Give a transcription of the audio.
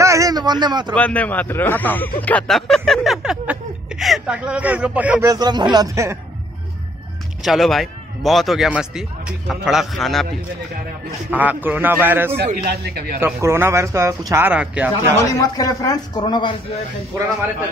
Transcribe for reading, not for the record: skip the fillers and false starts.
जय हिंद, वंदे मातरम, वंदे मातरम, खत्म। इसको पक्का बेशरम बनाते हैं। चलो भाई बहुत हो गया मस्ती, अब थोड़ा खाना पी। हाँ कोरोना वायरस, तो कोरोना वायरस का कुछ आ रहा क्या? होली मत खेले friends, corona virus जो है कोरोना वायरस।